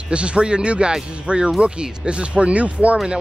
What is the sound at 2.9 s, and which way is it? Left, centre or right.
Speech, right.